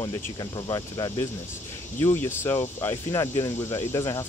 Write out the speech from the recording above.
That you can provide to that business. You yourself, if you're not dealing with that, it doesn't have